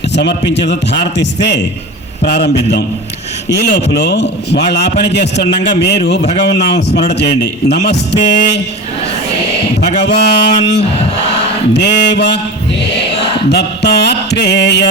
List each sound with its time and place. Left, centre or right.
0.1 s a man's voice: left
3.5 s a man's voice: left
10.0 s a man's voice: left